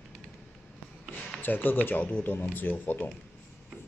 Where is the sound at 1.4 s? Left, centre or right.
Left.